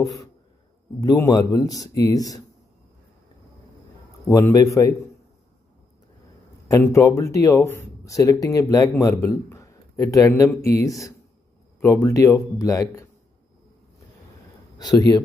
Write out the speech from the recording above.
Of blue marbles is 1 by 5, and probability of selecting a black marble at random is probability of black. So here.